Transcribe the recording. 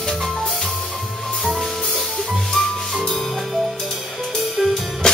(no speech)